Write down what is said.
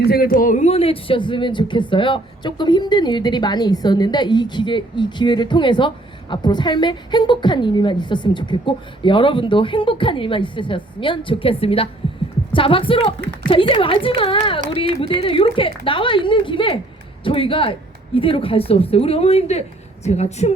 인생을 더 응원해 주셨으면 좋겠어요. 조금 힘든 일들이 많이 있었는데 이 기회를 통해서 앞으로 삶에 행복한 일만 있었으면 좋겠고 여러분도 행복한 일만 있으셨으면 좋겠습니다. 자, 박수로. 자, 이제 마지막 우리 무대는 이렇게 나와 있는 김에 저희가 이대로 갈 수 없어요. 우리 어머님들 제가 춤.